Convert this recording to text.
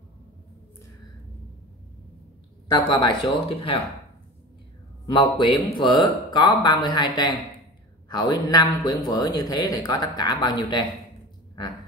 Ta qua bài số tiếp theo. Một quyển vở có 32 trang. Hỏi 5 quyển vở như thế thì có tất cả bao nhiêu trang?